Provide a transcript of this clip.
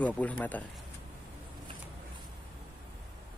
20 meter.